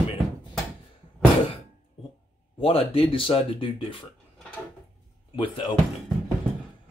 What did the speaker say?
a minute. What I did decide to do different with the opening.